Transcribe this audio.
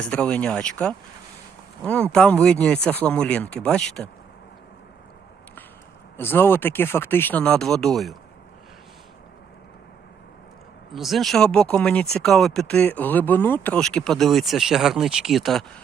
Дровинячка. Ну, там видніються фламулінки, бачите? Знову таки фактично над водою. Ну, з іншого боку, мені цікаво піти в глибину, трошки подивитися ще гарнички та.